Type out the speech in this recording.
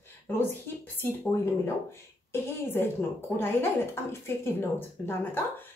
Rose hip seed oil የሚለው ይሄ ዘይት ነው ቆዳዬ ላይ በጣም effective ለውጥ እንዳመጣ።